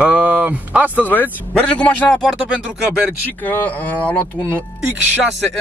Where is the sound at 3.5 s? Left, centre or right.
Left.